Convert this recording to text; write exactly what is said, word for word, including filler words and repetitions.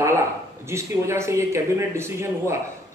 डाला, जिसकी वजह से ये कैबिनेट डिसीजन हुआ।